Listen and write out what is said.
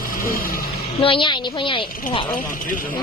หน่วยใหญ่นี่พ่อใหญ่พ่อเฒ่าเอ้ย